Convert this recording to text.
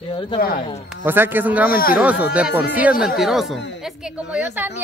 O sea que es un gran mentiroso, de por sí es mentiroso. Es que como yo también.